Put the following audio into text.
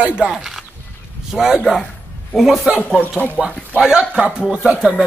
Guy, swag guy, wo ho sɛ nkɔntɔmmoa, wayɛ kapo sɛ tɛmɛ.